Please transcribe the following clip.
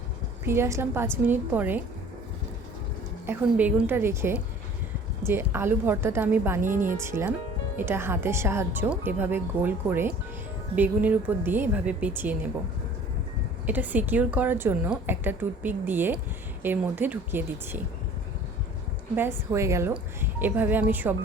ফিরে আসলাম 5 মিনিট পরে। এখন বেগুনটা রেখে যে আলু ভর্তাটা আমি বানিয়ে নিয়েছিলাম, এটা হাতের সাহায্য এভাবে গোল করে বেগুনের উপর দিয়ে এভাবে পেঁচিয়ে নেব। এটা সিকিউর করার জন্য একটা টুথপিক দিয়ে এর মধ্যে ঢুকিয়ে দিচ্ছি। ব্যাস, হয়ে গেল। এভাবে আমি সব।